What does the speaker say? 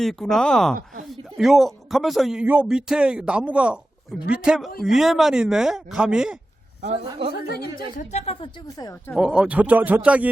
있구나. 요 가면서 요 밑에 나무가 밑에 위에만 있네. 감이. 선생님 저짝 가서 찍으세요. 저짝이.